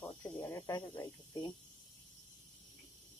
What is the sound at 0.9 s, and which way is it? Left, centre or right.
Speech, centre.